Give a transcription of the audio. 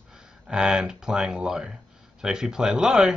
and playing low. So if you play low,